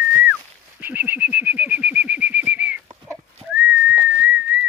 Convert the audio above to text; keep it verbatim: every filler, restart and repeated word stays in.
(no speech)